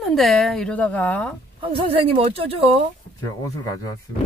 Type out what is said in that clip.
는데 이러다가 황 선생님 어쩌죠? 제 옷을 가져왔습니다.